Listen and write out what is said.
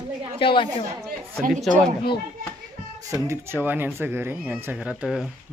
चव्हाण, चव्हाण. संदीप चव्हाण का? संदीप चव्हाण यांचं घर आहे. यांच्या घरात.